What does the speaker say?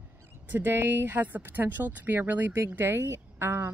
Today has the potential to be a really big day.